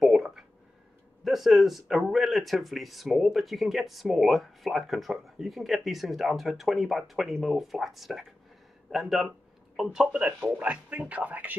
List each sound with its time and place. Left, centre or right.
0.0 s a sound: centre
1.2 s speech: centre
9.9 s speech: centre